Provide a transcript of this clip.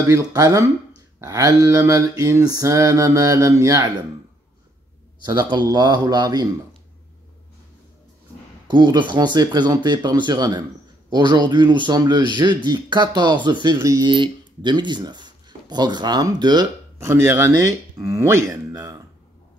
بالقلم علم الإنسان ما لم يعلم. صدق الله العظيم. Cours de français présenté par M. Ghanem. Aujourd'hui, nous sommes le jeudi 14 février 2019. Programme de première année moyenne.